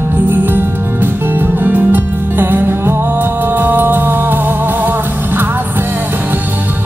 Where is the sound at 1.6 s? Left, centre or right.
Right.